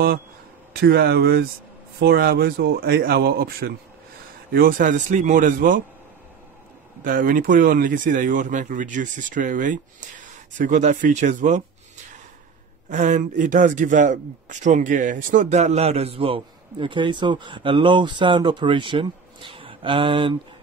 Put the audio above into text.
2 hours, 4 hours or 8 hour option. It also has a sleep mode as well, that when you put it on, you can see that you automatically reduce it straight away. So you've got that feature as well. And it does give out strong gear. It's not that loud as well. Okay, so a low sound operation, and